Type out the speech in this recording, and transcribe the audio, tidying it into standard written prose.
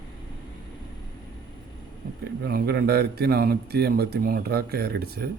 Okay, இப்போ நமக்கு 2483 track ஏறிடுச்சு.